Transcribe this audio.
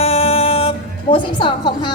บ หมู่ 12 ของเฮา